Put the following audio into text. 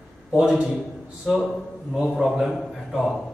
Positive, so no problem at all.